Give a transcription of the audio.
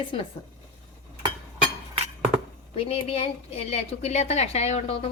Christmas. പിന്നെ ഇത് ഞാൻ ചുക്കില്ലാത്ത കഷായം ഉണ്ടോ എന്ന്.